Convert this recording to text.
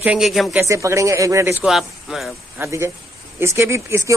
देखेंगे कि हम कैसे पकड़ेंगे। एक मिनट, इसको आप हाथ दीजिए। इसके।